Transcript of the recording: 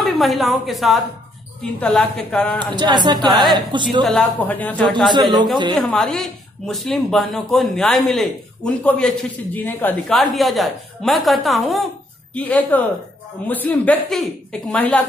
भी महिलाओं के साथ तीन तलाक के कारण अन्याय होता है, कुछ तीन तलाक को हर जगह से हटा दिया जाए, क्योंकि हमारी मुस्लिम बहनों को न्याय मिले, उनको भी अच्छे से जीने का अधिकार दिया जाए। मैं कहता हूं कि एक मुस्लिम व्यक्ति एक महिला।